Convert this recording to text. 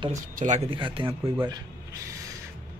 चला के दिखाते हैं आपको एक बार।